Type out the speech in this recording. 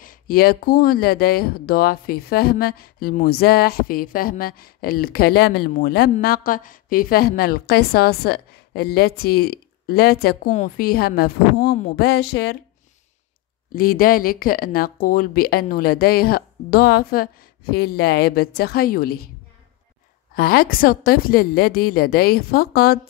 يكون لديه ضعف في فهم المزاح، في فهم الكلام الملمق، في فهم القصص التي لا تكون فيها مفهوم مباشر. لذلك نقول بأن لديه ضعف في اللعب التخيلي، عكس الطفل الذي لديه فقط.